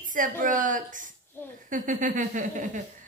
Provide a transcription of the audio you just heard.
Pizza, Brooks.